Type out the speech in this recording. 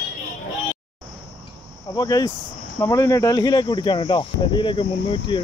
അപ്പോൾ ഗൈസ്, നമ്മളിനി ഡൽഹിയിലേക്ക് പിടിക്കുകയാണ് കേട്ടോ. ഡൽഹിയിലേക്ക് 300.